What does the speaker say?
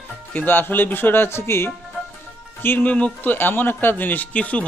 কিন্তু আসলে বিষয়টা হচ্ছে কি, কৃমিমুক্ত এমন একটা জিনিস, কিছু।